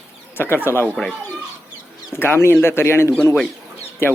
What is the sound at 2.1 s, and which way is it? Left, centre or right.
Speech, left.